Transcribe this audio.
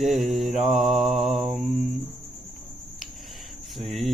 Jai Ram. Shri.